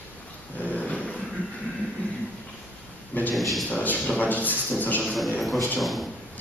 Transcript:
Będziemy się starać wprowadzić system zarządzania jakością.